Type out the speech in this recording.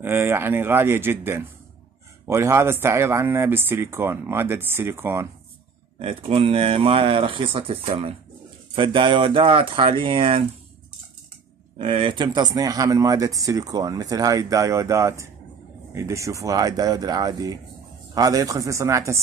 يعني غالية جدا، ولهذا استعيض عنه بالسيليكون. مادة السيليكون تكون ما رخيصة الثمن. فالدايودات حاليا يتم تصنيعها من مادة السيليكون، مثل هاي الدايودات اللي تشوفوها، هاي الدايود العادي هذا يدخل في صناعة.